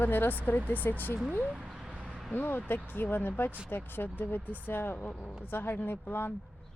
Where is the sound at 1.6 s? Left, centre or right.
Centre.